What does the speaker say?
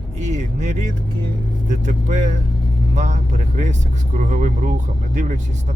І нерідкі ДТП на перехрестях з круговим рухом, не дивлячись на